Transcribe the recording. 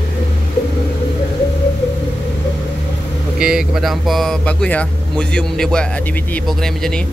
Okey, kepada hampa bagus ya museum dia buat aktiviti program macam ni.